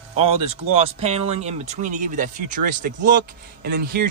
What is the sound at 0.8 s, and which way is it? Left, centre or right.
Speech, centre.